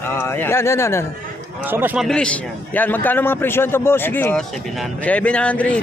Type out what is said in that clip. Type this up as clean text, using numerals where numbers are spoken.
Yan. Yan. So mas mabilis. Yan, magkano mga presyo nito, boss? Sige. Ito, 700. 700.